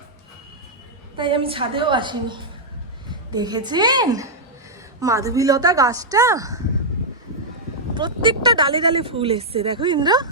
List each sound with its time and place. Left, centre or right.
1.1 s a woman's voice: centre
7.9 s speech: centre